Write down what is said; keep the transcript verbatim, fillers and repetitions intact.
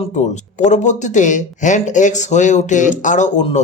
Tools. পরবর্তীতে hand x হয়ে ওঠে আরও উন্নত।